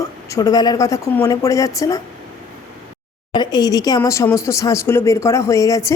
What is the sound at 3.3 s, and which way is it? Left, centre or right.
A woman's voice, centre.